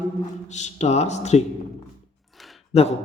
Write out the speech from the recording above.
star 3। দেখো।